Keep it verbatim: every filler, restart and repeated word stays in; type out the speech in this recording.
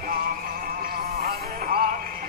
Rama, Hare Hare.